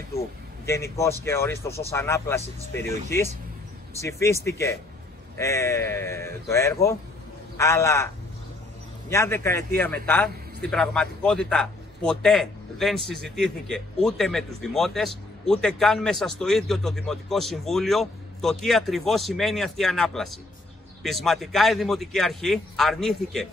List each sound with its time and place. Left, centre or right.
0.7 s a man's voice: centre
4.0 s a man's voice: centre
9.1 s a man's voice: centre